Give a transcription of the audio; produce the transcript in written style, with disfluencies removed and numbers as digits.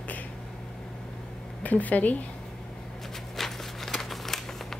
Confetti.